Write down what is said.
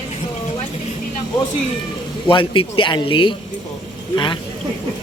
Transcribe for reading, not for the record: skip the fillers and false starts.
So, 150 lang po. 150 only? Ha?